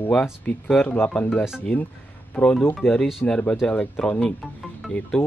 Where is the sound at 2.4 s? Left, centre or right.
Left.